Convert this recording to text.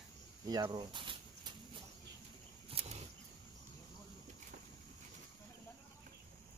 Iya, bro.